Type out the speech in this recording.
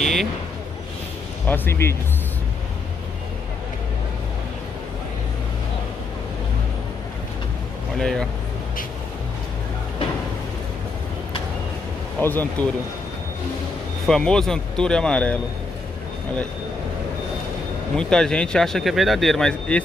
E ó, cimbidios. Olha aí, ó. Ó os antúrios. Famoso antúrio amarelo. Olha aí. Muita gente acha que é verdadeiro, mas esse